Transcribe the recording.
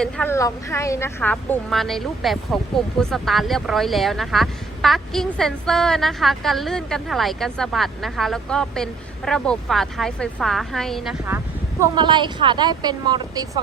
Central lock ให้นะคะ ปุ่มมาในรูปแบบของปุ่ม push start เรียบร้อยแล้วนะคะ Parking Sensor นะคะกันลื่นกันไถลกันสะบัดนะคะ แล้วก็เป็นระบบฝาท้ายไฟฟ้าให้นะคะ พวงมาลัยค่ะได้เป็น multi